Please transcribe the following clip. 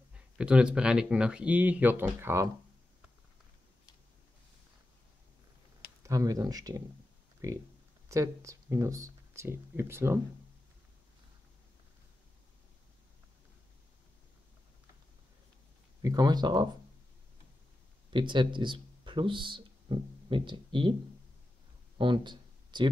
Wir tun jetzt bereinigen nach I, J und K. Da haben wir dann stehen BZ minus CY. Wie komme ich darauf? BZ ist plus mit I und CY.